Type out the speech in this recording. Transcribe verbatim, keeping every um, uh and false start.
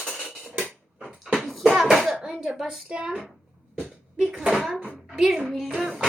İki hafta önce başlayan bir kanal bir milyon.